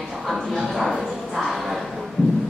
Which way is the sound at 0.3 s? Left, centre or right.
Centre.